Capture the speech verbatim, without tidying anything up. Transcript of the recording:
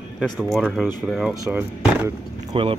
That's the water hose for the outside. The coil up.